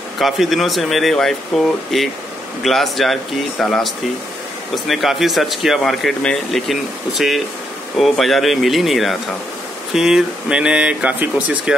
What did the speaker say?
काफ़ी दिनों से मेरे वाइफ को एक ग्लास जार की तलाश थी। उसने काफ़ी सर्च किया मार्केट में, लेकिन उसे वो बाज़ार में मिल ही नहीं रहा था। फिर मैंने काफ़ी कोशिश किया।